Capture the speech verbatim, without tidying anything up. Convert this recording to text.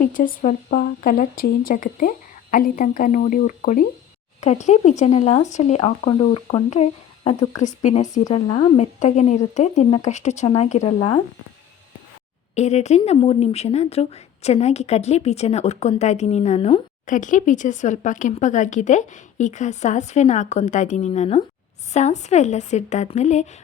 ಬೀಜ ಸ್ವಲ್ಪ colour change ಆಗುತ್ತೆ, ಅಲ್ಲಿ ತನಕ ನೋಡಿ ಹುರ್ಕೊಳ್ಳಿ. ಕಡಲೆ ಬೀಜನ ಲಾಸ್ಟಲ್ಲಿ ಹಾಕ್ಕೊಂಡು ಹುರ್ಕೊಂಡ್ರೆ ಅದು ಕ್ರಿಸ್ಪಿನೆಸ್ ಇರಲ್ಲ, ಮೆತ್ತಗೇ ಇರುತ್ತೆ, ತಿನ್ನೋಕ್ಕಷ್ಟು ಚೆನ್ನಾಗಿರಲ್ಲ. ಎರಡರಿಂದ ಮೂರು ನಿಮಿಷನಾದರೂ ಚೆನ್ನಾಗಿ ಕಡಲೆ ಬೀಜನ ಹುರ್ಕೊತಾ ಇದ್ದೀನಿ ನಾನು. ಕಡಲೆ ಬೀಜ ಸ್ವಲ್ಪ ಕೆಂಪಗಾಗಿದೆ. ಈಗ ಸಾಸಿವೆನ ಹಾಕ್ಕೊತಾ ಇದ್ದೀನಿ ನಾನು. ಸಾಸಿವೆ ಎಲ್ಲ ಸಿಡ್ದಾದ್ಮೇಲೆ.